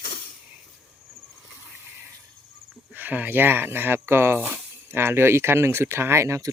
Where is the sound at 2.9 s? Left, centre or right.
Right.